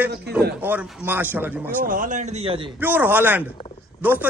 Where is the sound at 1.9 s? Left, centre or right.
Right.